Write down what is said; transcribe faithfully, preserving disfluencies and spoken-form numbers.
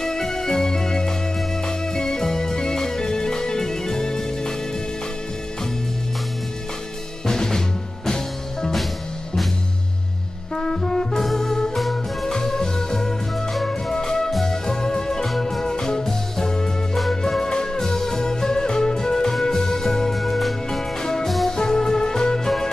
(no speech)